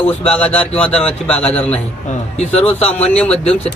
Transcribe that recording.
ऊस बागायतदार किंवा द्राक्षी बागायतदार नाही, ही सर्वसामान्य मध्यम.